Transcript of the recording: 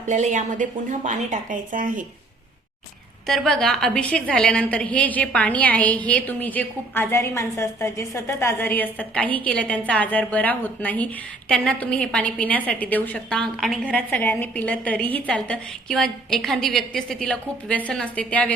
आपल्याला यामध्ये पुन्हा पाणी टाकायचं आहे. तर बघा, अभिषेक झाल्यानंतर हे जे पाणी आहे हे तुम्ही जे खूप आजारी माणसं असतात, जे सतत आजारी असतात, काही केलं त्यांचा आजार बरा होत नाही, त्यांना तुम्ही हे पाणी पिण्यासाठी देऊ शकता. आणि घरात सगळ्यांनी पिलं तरीही चालतं. किंवा एखादी व्यक्ती असते, तिला खूप व्यसन असते, त्या.